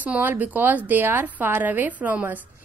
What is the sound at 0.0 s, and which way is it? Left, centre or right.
A woman's voice, right.